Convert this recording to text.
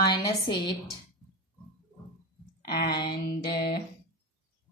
-8 and.